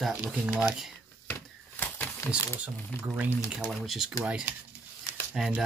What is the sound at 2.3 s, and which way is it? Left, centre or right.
Speech, centre.